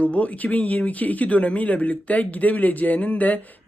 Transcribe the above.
Grubu 2022-2 dönemiyle birlikte gidebileceğinin de